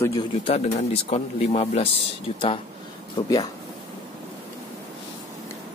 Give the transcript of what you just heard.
7 juta dengan diskon 15 juta rupiah.